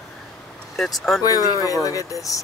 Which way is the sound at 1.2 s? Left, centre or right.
Left.